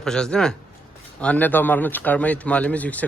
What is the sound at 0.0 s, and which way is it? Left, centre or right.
A man's voice, centre.